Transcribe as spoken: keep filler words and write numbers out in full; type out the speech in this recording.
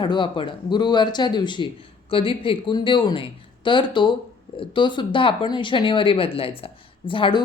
झाडू आपण गुरुवारच्या दिवशी कधी फेकून देऊ नये, तर तो तो सुद्धा आपण शनिवारी बदलायचा. झाडू.